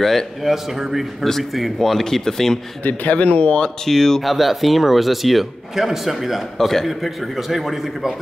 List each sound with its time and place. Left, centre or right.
0.0 s a man's voice: centre
1.8 s speech: centre
2.8 s speech: left
3.6 s speech: centre
4.2 s a man's voice: centre